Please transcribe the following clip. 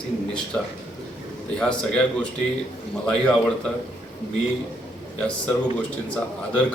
निष्ठा, तर ह्या सगळ्या गोष्टी मलाही आवडतात. मी या सर्व गोष्टींचा आदर.